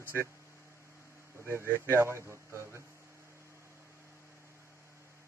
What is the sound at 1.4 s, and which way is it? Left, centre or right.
Speech, right.